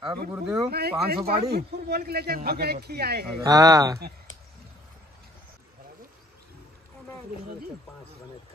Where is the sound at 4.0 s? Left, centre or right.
Right.